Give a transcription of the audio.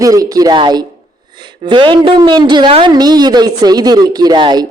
இருக்கிறாய். வேண்டும் என்றுதான் நீ இதை செய்திருக்கிறாய்.